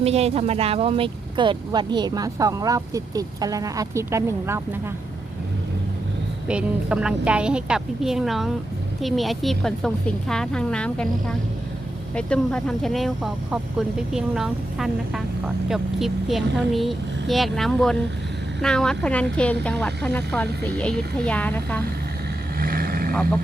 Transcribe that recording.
ไม่ใช่ธรรมดาเพราะไม่เกิดอุบัติเหตุมาสองรอบติดๆกันแล้วนะอาทิตย์ละหนึ่งรอบนะคะ เป็นกำลังใจให้กับพี่ๆน้องๆที่มีอาชีพขนส่งสินค้าทางน้ำกันนะคะ ไปตุ้มพระธรรม Channel ขอขอบคุณพี่ๆน้องทุกท่านนะคะ ขอจบคลิปเพียงเท่านี้ แยกน้ำวนหน้าวัดพนัญเชิงจังหวัดพระนครศรีอยุธยานะคะ ขอบพระ